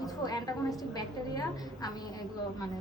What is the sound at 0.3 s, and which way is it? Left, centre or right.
A woman's voice, centre.